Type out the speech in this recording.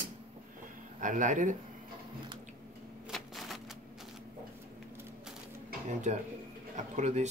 I lighted it, and I put this.